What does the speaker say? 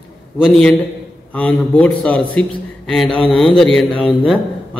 One end on boats or ships and on another end on the